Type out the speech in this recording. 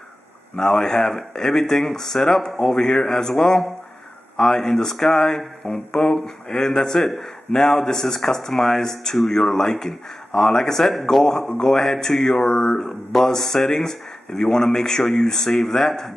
Now I have everything set up over here as well. Eye in the sky, boom, boom, and that's it. Now this is customized to your liking. Like I said, go ahead to your Buzz settings. If you want to make sure you save that.